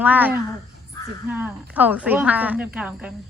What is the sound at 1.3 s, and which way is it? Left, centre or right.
Speech, centre.